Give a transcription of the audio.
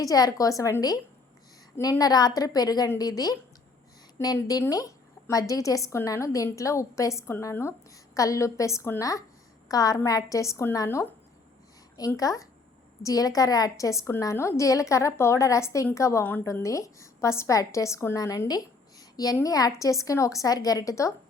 చారు కోసం అండి. నిన్న రాత్రి పెరుగండి ఇది. నేను దీన్ని మజ్జిగ చేసుకున్నాను. దీంట్లో ఉప్పు వేసుకున్నాను, కళ్ళు ఉప్పు వేసుకున్నా, కారం యాడ్ చేసుకున్నాను, ఇంకా జీలకర్ర యాడ్ చేసుకున్నాను. జీలకర్ర పౌడర్ వేస్తే ఇంకా బాగుంటుంది. పసుపు యాడ్ చేసుకున్నానండి. ఇవన్నీ యాడ్ చేసుకుని ఒకసారి గరిటెతో.